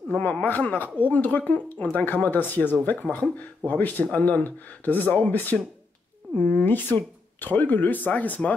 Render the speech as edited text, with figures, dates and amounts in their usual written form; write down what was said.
Nochmal machen, nach oben drücken und dann kann man das hier so wegmachen. Wo habe ich den anderen? Das ist auch ein bisschen nicht so toll gelöst, sage ich es mal.